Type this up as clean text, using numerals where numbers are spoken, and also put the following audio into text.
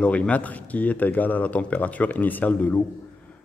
Calorimètre qui est égale à la température initiale de l'eau.